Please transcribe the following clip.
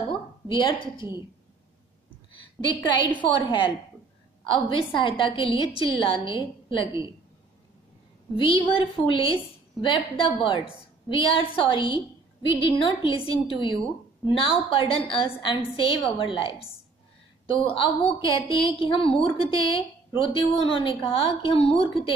व्यर्थ थी। They cried for help. अब वे सहायता के लिए चिल्लाने लगे। We were foolish, wept the birds. We are sorry, we did not listen to you. Now pardon us and save our lives. तो अब वो कहते हैं कि हम मूर्ख थे, रोते हुए उन्होंने कहा कि हम मूर्ख थे।